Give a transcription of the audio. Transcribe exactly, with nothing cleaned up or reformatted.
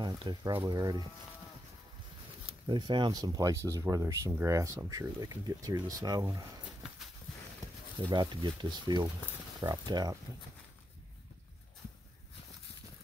They've probably already, they found some places where there's some grass. I'm sure they can get through the snow. They're about to get this field cropped out.